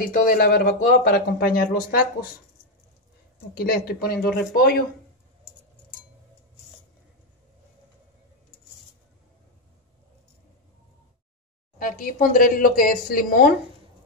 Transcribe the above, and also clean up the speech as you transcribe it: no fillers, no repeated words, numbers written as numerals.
De la barbacoa para acompañar los tacos. Aquí le estoy poniendo repollo. Aquí pondré lo que es limón.